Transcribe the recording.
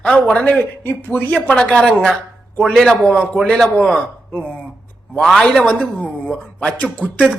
உடனே நீ புதிய பணக்காரங்க, கொள்ளையில போவான் கொள்ளையில போவான், வாயில வந்து வச்சு குத்ததுக்கு.